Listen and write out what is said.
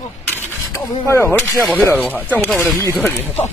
ဟာရငါတို့ကျဘာဖြစ်တာတော့ဟာကြောက်တော့လည်းမိထွက်နေ။